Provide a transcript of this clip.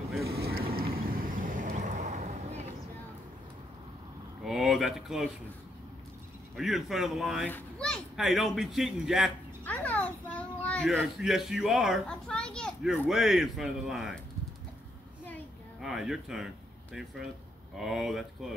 Everywhere. There you go. Oh, that's a close one. Are you in front of the line? Wait! Hey, don't be cheating, Jack. I'm not in front of the line. Yes, you are. I'm trying to get... You're way in front of the line. There you go. All right, your turn. Stay in front. Oh, that's close.